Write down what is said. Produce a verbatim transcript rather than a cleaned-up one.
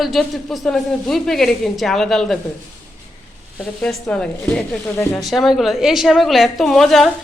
জ্যোতি পুস্তানা কিন্তু দুই প্যাকেটে কিনছি আলাদা আলাদা করে, এটা পেস্ট না লাগে। এটা একটা একটা দেখা সেমাইগুলো, এই সেমাইগুলো এত মজা।